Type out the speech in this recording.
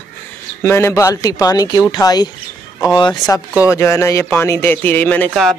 मैंने बाल्टी पानी की उठाई और सबको जो है ना ये पानी देती रही। मैंने कहा।